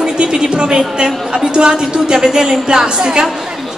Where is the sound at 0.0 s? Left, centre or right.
Right.